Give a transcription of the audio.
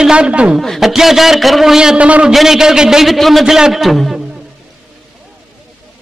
લાગતું. અત્યાચાર કરવો અહીંયા તમારું જેને કહ્યું કે દૈવત્વ નથી લાગતું.